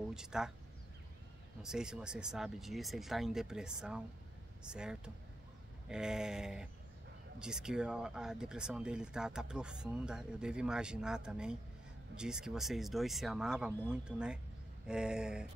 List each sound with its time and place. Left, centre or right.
0.1 s speech: centre
1.6 s speech: centre